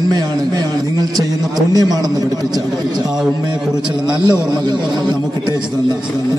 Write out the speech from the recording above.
നന്മയാണ്, നിങ്ങൾ ചെയ്യുന്ന പുണ്യമാണെന്ന് പഠിപ്പിച്ച ആ ഉമ്മയെക്കുറിച്ചുള്ള നല്ല ഓർമ്മകൾ നമുക്ക് ഇട്ടേച്ചു തന്ന.